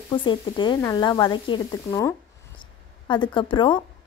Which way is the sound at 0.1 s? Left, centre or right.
Centre.